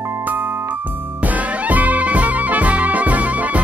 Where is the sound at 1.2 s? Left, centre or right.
Right.